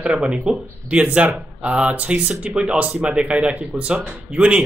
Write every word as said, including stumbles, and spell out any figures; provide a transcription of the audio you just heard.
भनेको दुई हजार छैसठी पोइन्ट अस्सीमा देखाइराखेको छ। यो नि।